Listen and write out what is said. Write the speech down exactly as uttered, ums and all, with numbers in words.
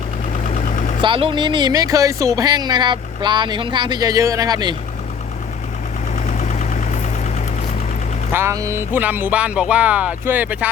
สระลูกนี้นี่ไม่เคยสูบแห้งนะครับ ปลานี่ค่อนข้างที่จะเยอะนะครับนี่ ทางผู้นำหมู่บ้านบอกว่าช่วยประชา